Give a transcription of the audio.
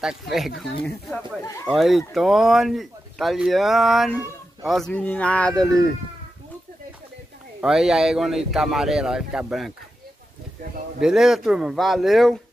Tá com vergonha. Olha aí, Tony, Taliane, ó as meninadas ali. Olha aí a égua aí tá amarela, vai ficar branca. Beleza, turma? Valeu.